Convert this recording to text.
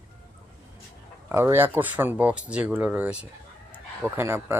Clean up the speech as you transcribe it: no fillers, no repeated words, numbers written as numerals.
আর ওই আকর্ষণ বক্স যেগুলো রয়েছে ওখানে আপনার।